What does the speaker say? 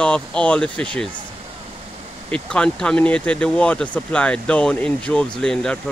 Off all the fishes. It contaminated the water supply down in Job's Lane that